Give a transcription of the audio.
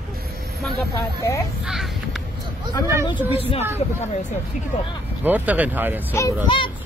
Մանկապարտեզ։ I mean, I'm going to beat you now. Pick up the camera yourself. Pick it up. Որտեղ են հայերեն սովորացնում։